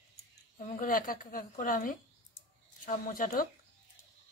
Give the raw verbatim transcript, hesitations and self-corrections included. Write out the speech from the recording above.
এমন করে এক এক এক এক করে আমি সব মোচাটোক।